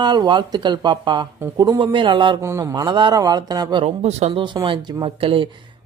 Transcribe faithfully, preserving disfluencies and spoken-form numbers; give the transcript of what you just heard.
நாள் வாழ்த்துக்கள் பாப்பா, உன் குடும்பமே நல்லா இருக்கணும்னு மனதார வாழ்த்தினப்ப ரொம்ப சந்தோஷமா இருந்துச்சு மக்களே.